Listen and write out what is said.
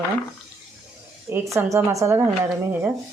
1 चमचा मसाला घालणार आहे मी ह्याच्यात.